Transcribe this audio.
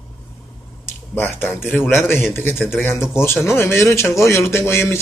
Bastante irregular de gente que está entregando cosas. No, me dieron Changó, yo lo tengo ahí en mi